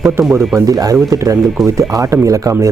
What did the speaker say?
39 பந்தில் 68 ரன்கள் குவித்து ஆட்டம் இழக்காமல்.